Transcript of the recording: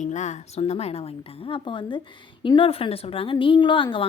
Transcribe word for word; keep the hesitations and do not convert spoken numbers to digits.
சொந்தமாக இடம் வாங்கிட்டாங்க. அப்போ வந்து இன்னொரு ஃப்ரெண்டு சொல்கிறாங்க, நீங்களும் அங்கே.